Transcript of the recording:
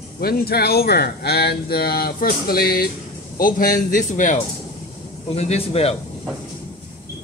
When turn over and firstly open this valve. Open this valve.